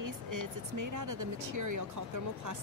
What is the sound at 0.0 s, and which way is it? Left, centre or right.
Speech, right.